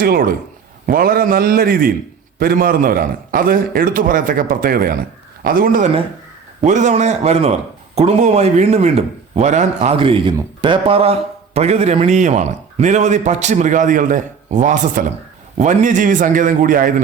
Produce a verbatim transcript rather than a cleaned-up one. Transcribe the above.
കളോട് വളരെ നല്ല രീതിയിൽ പെരുമാറുന്നവരാണ്. അത് എടുത്തു പറയത്തക്ക പ്രത്യേകതയാണ്. അതുകൊണ്ട് തന്നെ ഒരു തവണ വരുന്നവർ കുടുംബവുമായി വീണ്ടും വീണ്ടും വരാൻ ആഗ്രഹിക്കുന്നു. പേപ്പാറ പ്രകൃതി രമണീയമാണ്. നിരവധി പക്ഷി മൃഗാദികളുടെ വാസസ്ഥലം, വന്യജീവി സങ്കേതം കൂടി ആയതിനാൽ.